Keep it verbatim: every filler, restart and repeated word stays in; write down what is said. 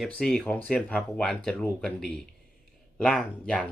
FC ของเซียนพาผักหวานจะรู้กันดี ล่างอย่าง